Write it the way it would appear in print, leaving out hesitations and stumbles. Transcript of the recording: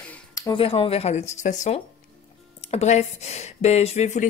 On verra, on verra de toute façon. Bref, ben, je vais vous laisser.